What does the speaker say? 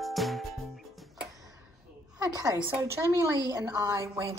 Okay, so Jamie Lee and I went